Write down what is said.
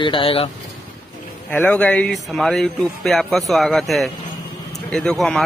आएगा। Hello guys, हमारे YouTube पे आपका स्वागत है। ये देखो हमारा।